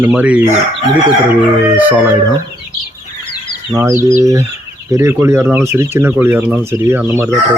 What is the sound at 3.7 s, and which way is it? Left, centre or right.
Speech, centre.